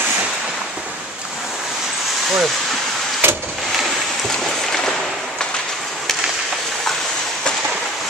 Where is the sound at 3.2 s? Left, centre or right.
Right.